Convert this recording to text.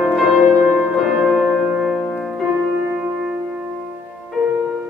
(no speech)